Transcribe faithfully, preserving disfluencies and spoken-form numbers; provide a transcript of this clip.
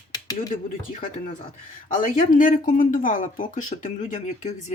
Люди будуть їхати назад. Але я б не рекомендувала поки що тим людям, яких звільнили.